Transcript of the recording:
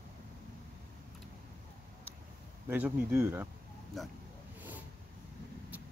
Deze is ook niet duur, hè? Nee.